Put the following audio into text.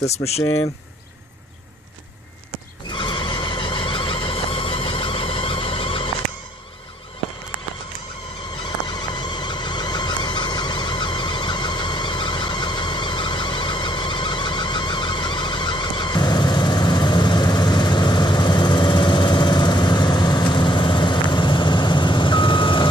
This machine.